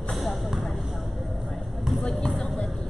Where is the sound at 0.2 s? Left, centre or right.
Centre.